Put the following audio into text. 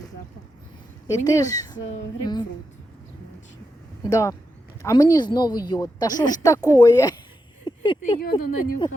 Запах. Мені І ти ж, от грейпфрут. Да. А мені знову йод. Та що ж такое? Ти йоду нанюхала.